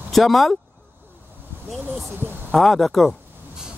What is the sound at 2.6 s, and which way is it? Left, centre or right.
Speech, centre.